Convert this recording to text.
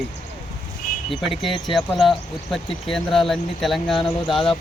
ఇప్పటికే చేపల ఉత్పత్తి కేంద్రాలన్నీ తెలంగాణలో దాదాపు.